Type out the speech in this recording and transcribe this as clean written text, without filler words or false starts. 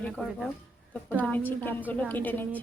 করব। তো প্রথমে চিকেনগুলো কেটে নিচ্ছি।